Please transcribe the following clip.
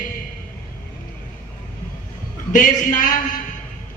દેશના.